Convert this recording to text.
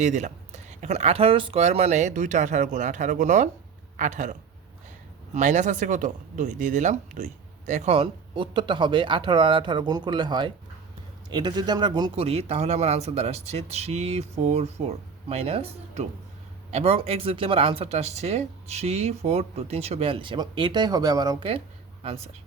দিয়ে দিলাম। এখন 18 স্কোয়ার মানে দুইটা 18 গুণ 18 গুণন 18, মাইনাস আছে কত? 2, দিয়ে দিলাম 2। তো এখন উত্তরটা হবে 18 আর 18 গুণ করলে হয়, এটা যদি আমরা গুণ করি তাহলে আমার আনসার দাঁড়াচ্ছে 344 মাইনাস 2, এবং এক্স্যাক্টলি আমার আনসারটা আসছে 342, 342, এবং এটাই হবে আমার অঙ্কের আনসার।